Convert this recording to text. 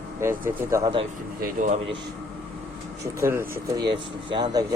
Lezzeti daha da üstün düzeyde olabilir. Çıtır çıtır yersiniz. Yanında güzel.